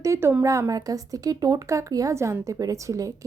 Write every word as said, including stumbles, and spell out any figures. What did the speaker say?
তোমরা আমার কাছ থেকে টোটকা ক্রিয়া জানতে পেরেছিলে।